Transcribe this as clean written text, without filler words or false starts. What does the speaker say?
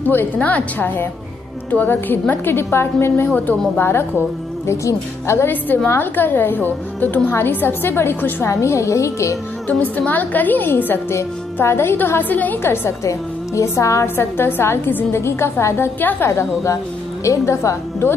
वो इतना अच्छा है। तो अगर खिदमत के डिपार्टमेंट में हो तो मुबारक हो, लेकिन अगर इस्तेमाल कर रहे हो तो तुम्हारी सबसे बड़ी खुशफहमी है यही कि तुम इस्तेमाल कर ही नहीं सकते, फ़ायदा ही तो हासिल नहीं कर सकते। ये 60-70 साल की ज़िंदगी का फ़ायदा क्या फ़ायदा होगा? एक दफ़ा दो।